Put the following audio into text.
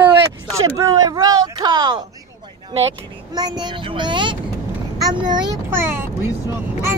Shibuya roll call. Mick. My name is Mick. I'm really plant. And